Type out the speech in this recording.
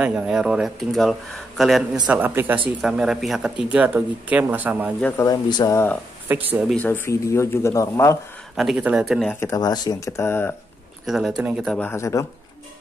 Yang error ya, tinggal kalian install aplikasi kamera pihak ketiga atau Gcam lah, sama aja, kalian bisa fix ya, bisa video juga normal. Nanti kita liatin ya, kita bahas yang kita liatin yang kita bahas itu.